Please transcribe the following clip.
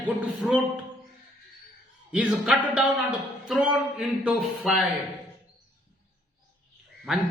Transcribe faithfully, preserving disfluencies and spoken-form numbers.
Good fruit is cut down and thrown into fire. మంచి.